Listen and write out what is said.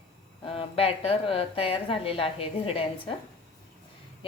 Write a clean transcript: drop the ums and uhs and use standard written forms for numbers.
Batter तयार झालेलं आहे धिरड्यांचं.